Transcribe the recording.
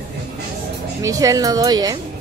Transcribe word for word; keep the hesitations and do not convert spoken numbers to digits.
Michelle no doy, ¿eh?